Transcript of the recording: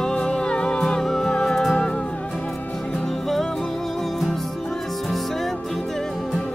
Te louvamos, tu és o centro, Deus.